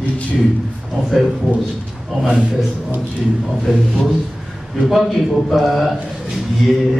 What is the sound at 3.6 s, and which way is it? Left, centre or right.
A man's voice, centre.